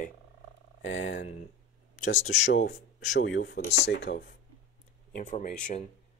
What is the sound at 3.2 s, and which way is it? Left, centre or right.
Speech, left.